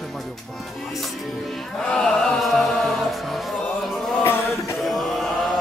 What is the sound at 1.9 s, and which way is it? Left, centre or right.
Music, centre.